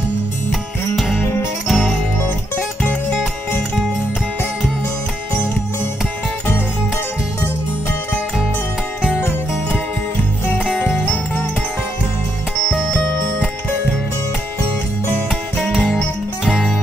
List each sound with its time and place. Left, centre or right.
0.5 s music: centre
12.6 s music: centre
16.4 s music: centre